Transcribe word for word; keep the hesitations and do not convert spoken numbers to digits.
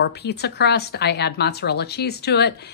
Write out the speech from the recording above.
Pizza crust. I add mozzarella cheese to it.